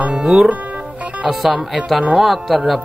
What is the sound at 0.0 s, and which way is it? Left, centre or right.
Music, right.